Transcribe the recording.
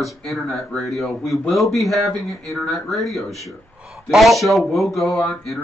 As internet radio, we will be having an internet radio show. This show will go on internet.